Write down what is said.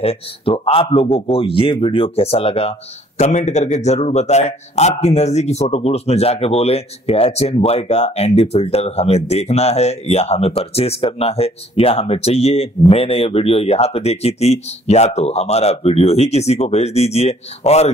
है। तो आप लोगों को ये वीडियो कैसा लगा कमेंट करके जरूर बताएं। आपकी नजदीकी फोटो गुड्स में जाके बोले कि HNY का एनडी फिल्टर हमें देखना है या हमें परचेज करना है या हमें चाहिए। मैंने ये वीडियो यहाँ पे देखी थी, या तो हमारा वीडियो ही किसी को भेज दीजिए और।